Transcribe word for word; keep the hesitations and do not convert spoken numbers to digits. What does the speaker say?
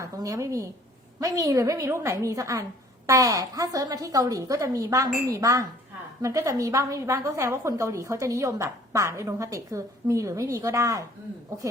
ตรงเนี้ยไม่มี ไม่มีเลยไม่มีรูปไหนมีสักอัน แต่ถ้า search มาที่เกาหลีก็จะมีบ้างไม่มีบ้าง ค่ะ มันก็จะมีบ้างไม่มีบ้างก็แสดงว่าคนเกาหลีเขาจะนิยมแบบป่านอุดมคติคือมีหรือไม่มีก็ได้ อืม โอเค